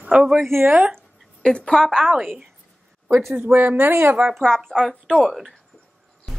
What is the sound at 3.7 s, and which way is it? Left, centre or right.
Speech, right.